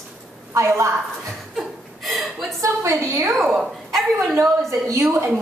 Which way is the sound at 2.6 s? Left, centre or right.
Right.